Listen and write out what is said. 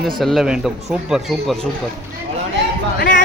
செல்ல வேண்டும். Super super super.